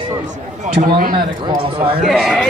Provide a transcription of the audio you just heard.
Two automatic qualifiers.